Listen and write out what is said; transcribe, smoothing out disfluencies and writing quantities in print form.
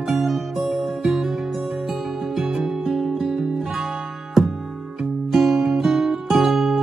(no speech)